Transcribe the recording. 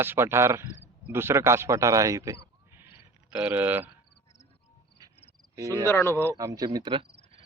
कास पठार, दुसरं कास पठार आहे इथे. तर हे सुंदर अनुभव. आमचे मित्र.